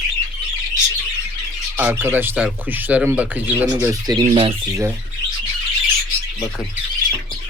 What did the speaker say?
Arkadaşlar, kuşların bakıcılığını göstereyim ben size. Bakın.